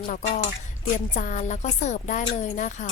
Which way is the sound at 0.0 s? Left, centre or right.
Centre.